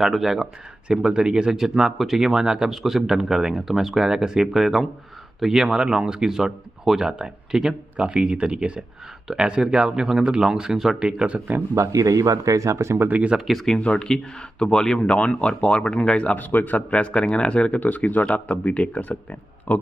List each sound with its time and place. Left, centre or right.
0.0 s speech: centre
11.7 s speech: right
13.1 s speech: right
13.5 s speech: centre
13.7 s speech: left
14.0 s speech: centre
16.3 s speech: left
16.9 s speech: centre
17.7 s speech: left
19.7 s speech: left